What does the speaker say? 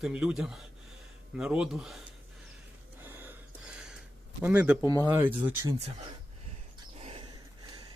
Тим людям, народу. Вони допомагають злочинцям.